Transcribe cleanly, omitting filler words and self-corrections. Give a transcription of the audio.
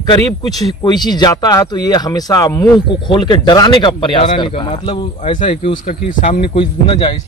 करीब कुछ कोई चीज जाता है तो ये हमेशा मुंह को खोल के डराने का प्रयास करता है। मतलब ऐसा है कि उसका कि सामने कोई न जाए।